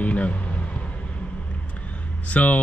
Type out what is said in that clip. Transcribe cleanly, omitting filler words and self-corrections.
You know. So